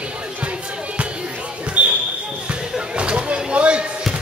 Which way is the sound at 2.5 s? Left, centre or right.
Right.